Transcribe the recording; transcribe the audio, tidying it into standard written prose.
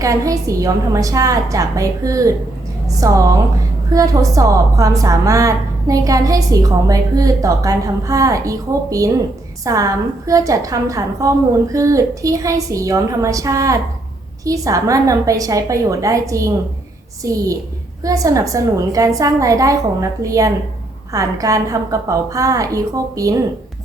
การให้สีย้อมธรรมชาติจากใบพืช 2. เพื่อทดสอบความสามารถในการให้สีของใบพืชต่อการทำผ้าอีโคปรินท์ 3. เพื่อจัดทำฐานข้อมูลพืชที่ให้สีย้อมธรรมชาติ ที่สามารถนำไปใช้ประโยชน์ได้จริง 4. เพื่อสนับสนุนการสร้างรายได้ของนักเรียน ผ่านการทำกระเป๋าผ้าอีโคปรินท์